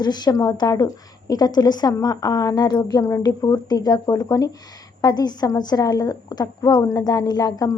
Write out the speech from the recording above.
అదృశ్యమవుతాడు. ఇక తులసమ్మ ఆ అనారోగ్యం నుండి పూర్తిగా కోలుకొని 10 సంవత్సరాలు తక్కువ ఉన్నదానిలాగా.